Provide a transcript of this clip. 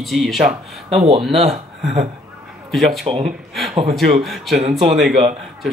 及以上。那我们呢比较穷，我们就只能坐那个就。